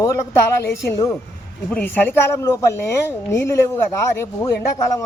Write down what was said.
బోర్లకు తాళాలు వేసిండ్రు. ఇప్పుడు ఈ చలికాలం లోపలనే నీళ్లు లేవు కదా, రేపు ఎండాకాలం.